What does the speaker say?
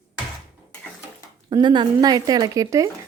ഒന്ന് നന്നായിട്ട് ഇളക്കിയിട്ട്.